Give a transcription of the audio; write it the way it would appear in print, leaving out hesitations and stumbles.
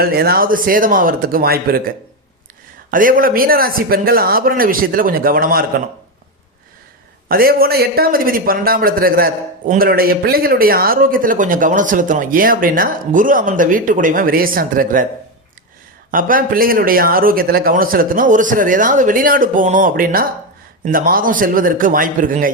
ஏதாவது சேதமாகறதுக்கு வாய்ப்பு இருக்குது. அதே போல் மீனராசி பெண்கள் ஆபரண விஷயத்தில் கொஞ்சம் கவனமாக இருக்கணும். அதே போல் 8ஆம் அதிபதி 12ஆம் இடத்துல இருக்கிறார். உங்களுடைய பிள்ளைகளுடைய ஆரோக்கியத்தில் கொஞ்சம் கவனம் செலுத்தணும். ஏன் அப்படின்னா குரு அமர்ந்த வீட்டுக்குடையவன் விரயஸ்தானத்தில் இருக்கிறார். அப்போ பிள்ளைகளுடைய ஆரோக்கியத்தில் கவனம் செலுத்தணும். ஒரு சிலர் ஏதாவது வெளிநாடு போகணும் அப்படின்னா இந்த மாதம் செல்வதற்கு வாய்ப்பு இருக்குங்க.